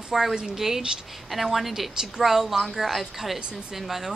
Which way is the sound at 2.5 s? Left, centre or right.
Centre.